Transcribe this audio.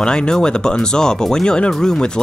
and I know where the buttons are, but when you're in a room with